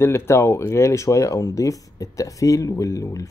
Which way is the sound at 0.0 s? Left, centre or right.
Left.